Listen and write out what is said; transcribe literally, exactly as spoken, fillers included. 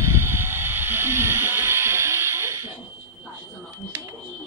Para sa mahusay na.